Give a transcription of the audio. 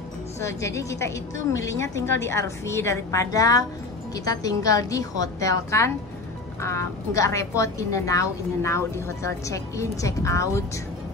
So, jadi kita itu milihnya tinggal di RV daripada kita tinggal di hotel kan. Nggak repot in and out, in and out di hotel, check in, check out.